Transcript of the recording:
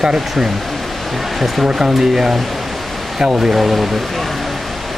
Got it trimmed. Just to work on the elevator a little bit.